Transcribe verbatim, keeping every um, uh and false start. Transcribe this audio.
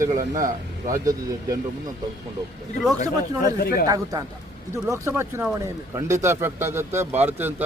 ಗಳನ್ನ ರಾಜ್ಯದ ಜನರ ಮುಂದೆ ನಾನು ತೆಗೆದುಕೊಂಡು ಹೋಗ್ತೇನೆ. ಇದು ಲೋಕಸಭಾ ಚುನಾವಣೆ ರಿಫ್ಲೆಕ್ಟ್ ಆಗುತ್ತಾ ಅಂತ, ಇದು ಲೋಕಸಭಾ ಚುನಾವಣೆಯಲ್ಲಿ? ಖಂಡಿತ ಎಫೆಕ್ಟ್ ಆಗುತ್ತೆ. ಭಾರತೀಯ ಜನತಾ.